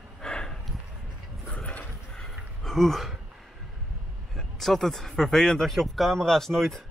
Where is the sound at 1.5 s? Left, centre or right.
Left.